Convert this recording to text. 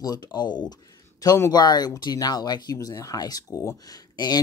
looked old. Tobey Maguire did not look like he was in high school. And